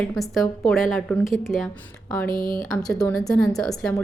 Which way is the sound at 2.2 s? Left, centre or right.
Left.